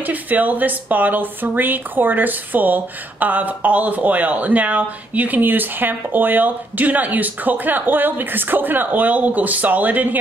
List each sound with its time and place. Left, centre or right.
0.0 s speech: right